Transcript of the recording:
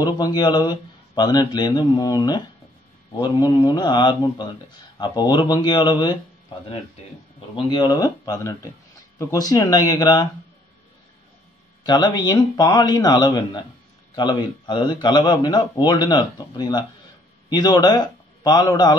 ஒரு பங்கு எவ்வளவு? 18லேருந்து 3, ஒரு 3 3 6 3 18. அப்போ ஒரு பங்கு எவ்வளவு? 18. ஒரு பங்கு எவ்வளவு? 18. இப்போ கொஸ்டின் என்ன கேட்குறான்? கலவையின் பாலின் அளவு என்ன? கலவையில், அதாவது கலவை அப்படின்னா ஓல்டுன்னு அர்த்தம், புரியுங்களா? இதோட பாலோட அளவு.